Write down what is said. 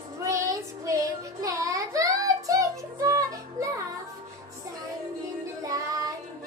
Risk will never take my life. Stand in the light.